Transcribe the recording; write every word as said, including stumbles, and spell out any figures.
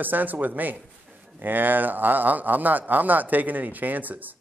Sense it with me. And I, I'm not, I'm not taking any chances.